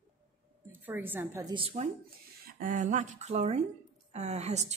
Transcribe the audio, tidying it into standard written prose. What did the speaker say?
For example, this one, like chlorine, has